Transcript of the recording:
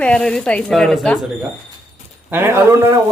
വേറൊരു സൈസിൽ എടുക്കാം. വേറെ സൈസ് എടുക്കാം. അങ്ങനെ അതുകൊണ്ടാണ്.